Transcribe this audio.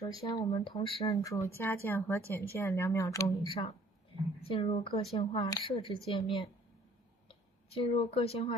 首先，我们同时摁住加键和减键2秒钟以上，进入个性化设置界面。进入个性化。